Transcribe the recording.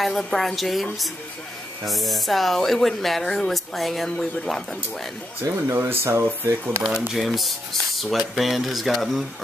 LeBron James. Hell yeah. So it wouldn't matter who was playing him, we would want them to win. Does anyone notice how thick LeBron James' sweatband has gotten?